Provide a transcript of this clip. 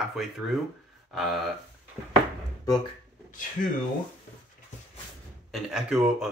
Halfway through book 2, An Echo of